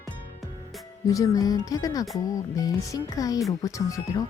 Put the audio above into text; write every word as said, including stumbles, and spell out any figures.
요즘은 퇴근하고 매일 싱크아이 로봇 청소기로.